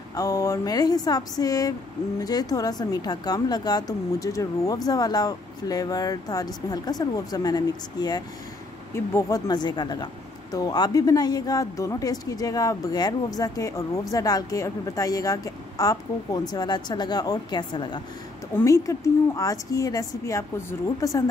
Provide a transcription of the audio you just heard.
और मेरे हिसाब से मुझे थोड़ा सा मीठा कम लगा, तो मुझे जो रूह अफ़ज़ा वाला फ्लेवर था जिसमें हल्का सा रूह अफ़ज़ा मैंने मिक्स किया है, ये बहुत मज़े का लगा। तो आप भी बनाइएगा, दोनों टेस्ट कीजिएगा बग़ैर रूह अफ़ज़ा के और रूह अफ़ज़ा डाल के, और फिर बताइएगा कि आपको कौन से वाला अच्छा लगा और कैसा लगा। तो उम्मीद करती हूँ आज की ये रेसिपी आपको ज़रूर पसंद।